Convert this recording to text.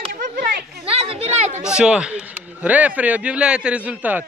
На, забирай. Все. Рефері, об'являйте результат.